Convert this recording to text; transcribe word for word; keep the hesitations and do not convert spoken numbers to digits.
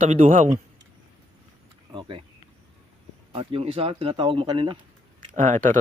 Tabid uhaw. Okay. At yung isa, tinatawag mo kanina. Ah, ito, ito.